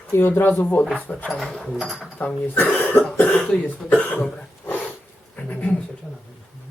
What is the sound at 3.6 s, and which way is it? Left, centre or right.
Speech, left.